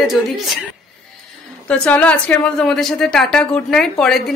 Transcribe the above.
যদি তো চলো আজকের মতো তোমাদের সাথে tata, good night. পরের দিন।